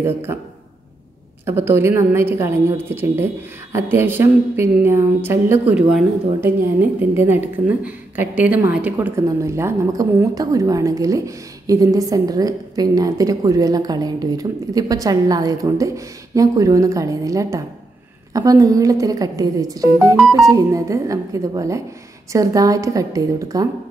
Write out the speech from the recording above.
വെക്കാം. അപ്പോൾ തൊലി നന്നായിട്ട് കളഞ്ഞു കൊടുത്തിട്ടുണ്ട്. അത്യാവശ്യം പിന്നെ ചള്ള് കുരുവാണ്, അതുകൊണ്ട് ഞാൻ ഇതിന്റെ നടുക്കുന്ന് കട്ട് ചെയ്ത് മാറ്റി കൊടുക്കുന്നൊന്നുമില്ല. നമുക്ക് മൂത്ത കുരുവാണെങ്കിൽ ഇതിന്റെ സെൻറ്റർ പിന്നെ ഇതിന്റെ കുരുവെല്ലാം കളയേണ്ടി വരും. ഇതിപ്പോൾ ചള്ളായതുകൊണ്ട് ഞാൻ കുരുവൊന്നും കളയുന്നില്ല കേട്ടോ. അപ്പോൾ നീളത്തിൽ കട്ട് ചെയ്ത് വെച്ചിട്ടുണ്ട്. ഇനിയിപ്പോൾ ചെയ്യുന്നത് നമുക്കിതുപോലെ ചെറുതായിട്ട് കട്ട് ചെയ്ത് കൊടുക്കാം.